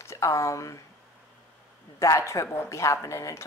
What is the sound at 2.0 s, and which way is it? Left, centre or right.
Speech, left.